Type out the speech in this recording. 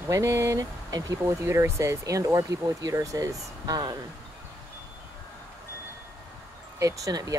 Women and people with uteruses and or people with uteruses, it shouldn't be